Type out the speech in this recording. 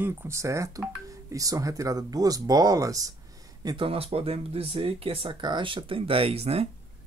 Certo? E são retiradas duas bolas, então nós podemos dizer que essa caixa tem 10, né?